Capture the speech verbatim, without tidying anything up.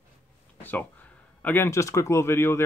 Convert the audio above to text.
So again, just a quick little video there.